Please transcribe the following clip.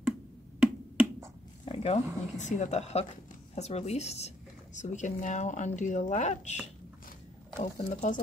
There we go. You can see that the hook has released. So we can now undo the latch, open the puzzle.